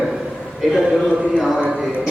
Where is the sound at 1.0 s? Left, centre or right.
Right.